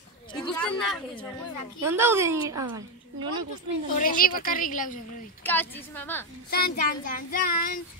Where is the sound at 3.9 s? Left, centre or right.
Left.